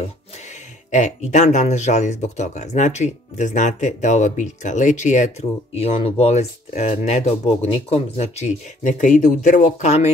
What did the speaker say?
E, i dan danas žalim zbog toga. Znači, da znate da ova biljka leči jetru i onu bolest, ne dao Bog nikom, znači neka ide u drvo, kamen.